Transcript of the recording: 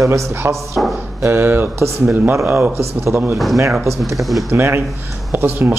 وليس الحصر، قسم المرأة وقسم التضامن الاجتماعي وقسم التكافل الاجتماعي وقسم.